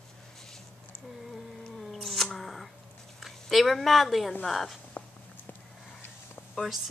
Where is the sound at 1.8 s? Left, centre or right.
Centre.